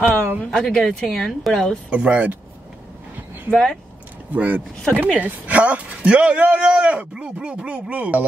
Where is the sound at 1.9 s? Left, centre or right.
Right.